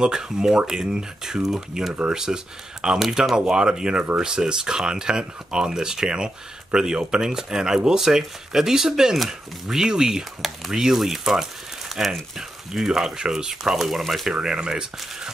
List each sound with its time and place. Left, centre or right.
0.0 s speech: right
9.8 s speech: centre
13.8 s speech: centre
14.3 s speech: right